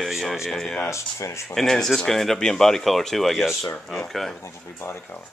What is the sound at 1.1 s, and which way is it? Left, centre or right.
Speech, left.